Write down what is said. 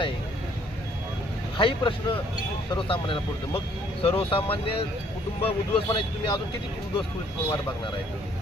नाही? हाही प्रश्न सर्वसामान्याला पडतो. मग सर्वसामान्य कुटुंब उद्ध्वस्त होण्याची तुम्ही अजून किती उद्ध्वस्त वाट बघणार आहे तुम्ही?